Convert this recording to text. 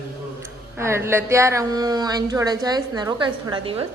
એટલે ત્યારે હું એની જોડે જઈશ ને રોકાઈશ થોડા દિવસ.